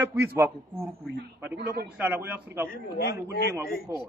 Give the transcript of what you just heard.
Kuidzwa kukuru kuripo. But kulokho kuhlala kwe-Afrika kuningi ukulingwa kukhona.